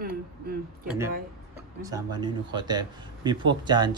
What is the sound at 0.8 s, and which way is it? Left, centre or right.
Speech, centre.